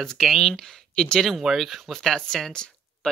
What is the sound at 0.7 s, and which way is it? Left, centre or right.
Speech, centre.